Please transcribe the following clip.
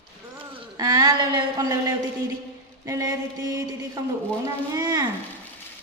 À, leo leo, con leo leo ti ti đi. Leo leo ti ti, ti ti không được uống đâu nha.